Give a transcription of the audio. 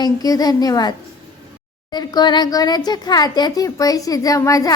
Thank you, धन्यवाद. तर कोणाकोणाच्या खात्यात हे पैसे जमा झाले?